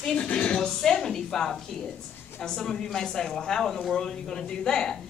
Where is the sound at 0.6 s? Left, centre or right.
Centre.